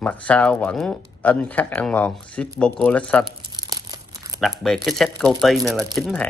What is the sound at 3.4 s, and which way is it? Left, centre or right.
Crumpling, centre.